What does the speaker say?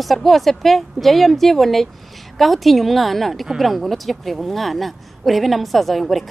Gusa rwose pe, njyewe iyo mbyiboneye, ngaho utinya umwana, ndi kubwira ngo ngwino tujye kureba umwana, urebe na musaza wawe, ngo reka.